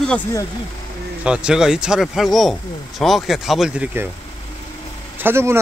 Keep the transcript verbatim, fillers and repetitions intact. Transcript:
가서 해야지. 자, 제가 이 차를 팔고 정확하게 답을 드릴게요. 차주분.